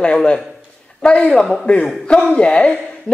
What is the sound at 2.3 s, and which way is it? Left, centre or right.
Speech, centre.